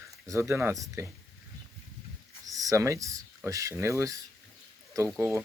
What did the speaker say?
З 11 самиць ощенилось толково.